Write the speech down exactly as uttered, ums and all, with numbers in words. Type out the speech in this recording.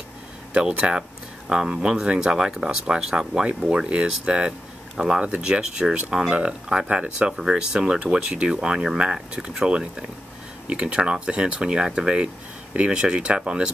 Double tap. Um, one of the things I like about Splashtop Whiteboard is that a lot of the gestures on the iPad itself are very similar to what you do on your Mac to control anything. You can turn off the hints when you activate. It even shows you tap on this.